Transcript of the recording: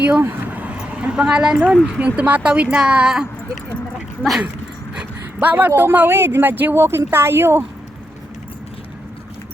Yung, ano pangalan nun? Yung tumatawid na bawal tumawid, mag-walking tayo.